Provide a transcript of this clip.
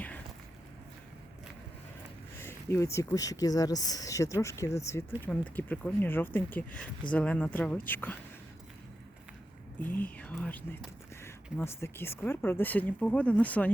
І оці кущики зараз ще трошки зацвітуть. Вони такі прикольні, жовтенькі, зелена травичка. І гарний тут у нас такий сквер. Правда, сьогодні погода на сонячна.